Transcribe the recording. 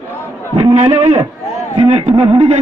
Si mnaelewa hiyo? Si tumefundisha.